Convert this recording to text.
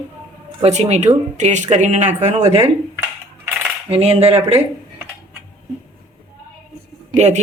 પછી મીઠું ટેસ્ટ કરીને નાખવાનું વધારે. એની અંદર આપણે 2થી